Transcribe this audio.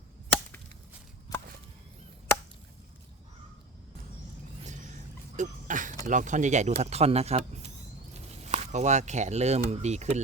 ลองท่อนใหญ่ๆดูสักท่อนนะครับ เพราะว่าแขนเริ่มดีขึ้น